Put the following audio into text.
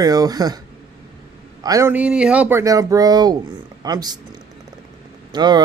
I don't need any help right now, bro. All